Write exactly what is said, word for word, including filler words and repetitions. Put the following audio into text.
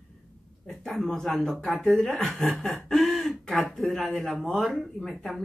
Estamos dando cátedra, cátedra del amor, y me están